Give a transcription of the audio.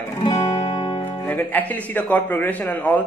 And you can actually see the chord progression and all.